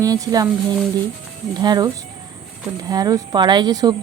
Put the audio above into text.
নিয়েছিলাম ভেন্ডি, ঢ্যাঁড়স। তো ঢ্যাঁড়স পাড়ায় যে সবজি।